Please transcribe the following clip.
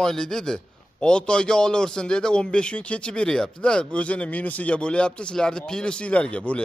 Oylik dedi. 6 oyga olaversin dedi, 15 kun kechib beryapti-da. O'zini minusiga bo'lyapti, sizlarni plyusinglarga bo'lyapti.